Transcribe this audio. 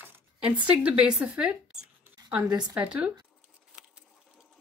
And stick the base of it on this petal.